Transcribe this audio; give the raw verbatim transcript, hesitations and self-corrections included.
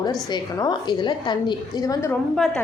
சேர்க்கணும். இதில் தண்ணி, இது வந்து ரொம்ப.